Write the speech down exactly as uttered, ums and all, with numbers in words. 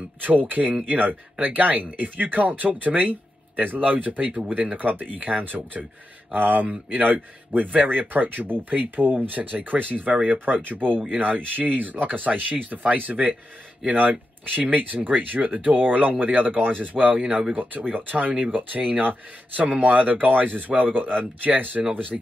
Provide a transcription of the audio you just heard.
Talking, you know, and again, if you can't talk to me, there's loads of people within the club that you can talk to. Um, you know, we're very approachable people. Sensei Chrissy's very approachable. You know, she's, like I say, she's the face of it. You know, she meets and greets you at the door along with the other guys as well. You know, we've got, we got Tony, we've got Tina, some of my other guys as well. We've got um, Jess and obviously